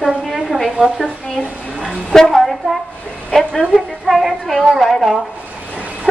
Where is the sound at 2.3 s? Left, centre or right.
Centre.